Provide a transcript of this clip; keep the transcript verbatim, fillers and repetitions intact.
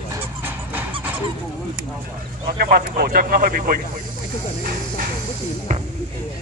Cái phần cổ chân nó hơi bị quỳnh.